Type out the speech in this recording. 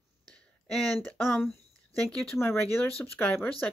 And thank you to my regular subscribers that